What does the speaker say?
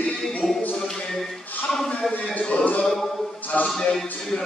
고공서 중에 한 명의 저자로 자신의 책을.